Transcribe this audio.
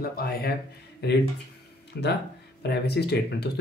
मतलब I have read the privacy statement. दोस्तों।